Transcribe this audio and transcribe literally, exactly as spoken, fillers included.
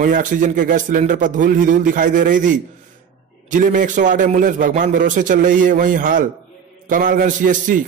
वहीं ऑक्सीजन के gas cylinder पर धूल ही धूल दिखाई दे रही थी। जिले में एक सौ आठ एम्बुलेंस भगवान भरोसे चल रही है। वहीं हाल कमालगंज C S C.